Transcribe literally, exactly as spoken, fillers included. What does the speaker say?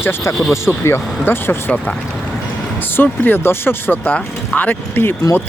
চেষ্টা করব। সুপ্রিয় দর্শক শ্রোতা, সুপ্রিয় দর্শক শ্রোতা, আরেকটি মতি।